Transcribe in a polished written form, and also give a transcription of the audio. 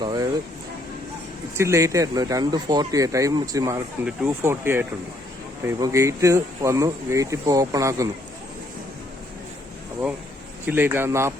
അതായത് ഇച്ചിരി ലേറ്റ് ആയിട്ടുണ്ട്. 2:40 ടൈം ഇച്ചിരി മാറിയിട്ടുണ്ട്, 2:40 ആയിട്ടുണ്ട്. അപ്പോൾ ഇപ്പോൾ ഗേറ്റ് വന്നു, ഗേറ്റ് ഇപ്പോൾ ഓപ്പൺ ആക്കുന്നു. അപ്പോൾ ഇച്ചിരി ലേറ്റ്.